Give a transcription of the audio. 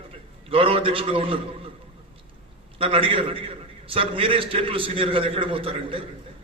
గౌరవ అధ్యక్షుడిగా ఉన్నాను. నన్ను అడిగారు, సార్ మీరే స్టేట్లో సీనియర్ కదా, ఎక్కడికి పోతారంటే,